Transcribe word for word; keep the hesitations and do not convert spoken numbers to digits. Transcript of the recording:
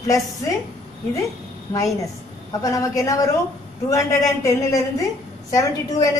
Plus, இது minus. அப்போ நமக்கு என்ன வரும்? Two hundred and டென்னிலிருந்து seventy two என்ன?